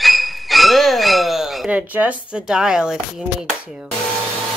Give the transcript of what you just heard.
You can adjust the dial if you need to.